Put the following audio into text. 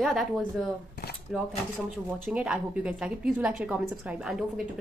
Yeah, that was the vlog. Thank you so much for watching it. I hope you guys like it. Please do like, share, comment, subscribe, and don't forget to